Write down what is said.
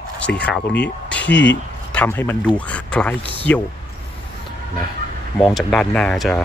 สีขาวตรงนี้ที่ทำให้มันดูคล้ายเขี้ยว นะมองจากด้านหน้าจะ